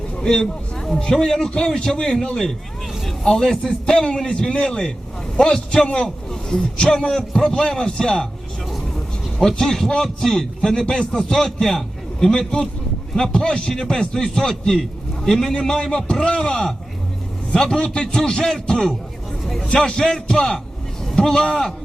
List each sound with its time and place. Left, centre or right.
0.2 s a man's voice: centre
9.4 s a man's voice: centre